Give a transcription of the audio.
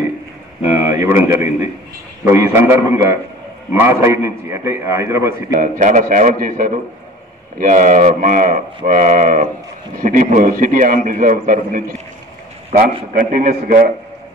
ఇవ్వడం జరిగింది. సో ఈ సందర్భంగా మా సైడ్ నుంచి, అంటే హైదరాబాద్ సిటీ చాలా సేవలు చేశారు. మా city arm reserve తరపు నుంచి కంటిన్యూస్గా.